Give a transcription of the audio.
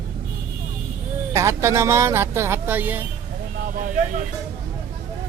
হাতটা নামান, হাতটা, হাতটা ইয়ে।